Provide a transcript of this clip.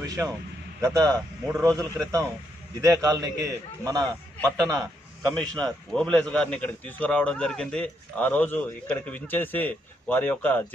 విషయం గత 3 రోజుల క్రితం ఇదే కాలనీకి మన పట్టణ కమిషనర్ ఓబులేసు గారిని ఇక్కడికి తీసుకురావడం జరిగింది. ఆ రోజు ఇక్కడికి వించేసి వారి యొక్క